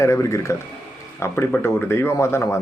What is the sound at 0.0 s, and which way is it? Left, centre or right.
Speech, left.